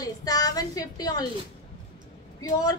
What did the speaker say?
750 only, pure.